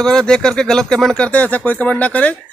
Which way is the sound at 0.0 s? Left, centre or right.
Centre.